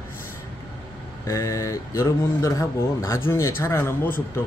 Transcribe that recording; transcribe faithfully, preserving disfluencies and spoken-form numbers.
에, 여러분들하고 나중에 자라는 모습도.